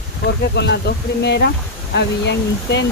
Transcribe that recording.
Porque con las dos primeras habían incendios.